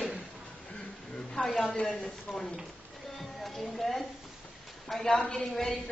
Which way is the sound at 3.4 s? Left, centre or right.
Centre.